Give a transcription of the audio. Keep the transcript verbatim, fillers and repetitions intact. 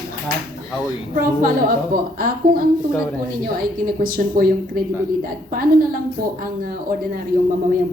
Ha? Ahoy. Prof, follow up po. Ah, kung ang tulad po ninyo ay kine-question po yung kredibilidad, paano na lang po ang ah, ordinaryong mamamayang?